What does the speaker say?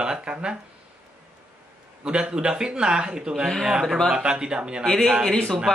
Banget karena udah fitnah hitungannya, Iya, bener banget. Perbuatan tidak menyenangkan. Ini sumpah.